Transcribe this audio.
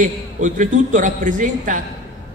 Oltretutto rappresenta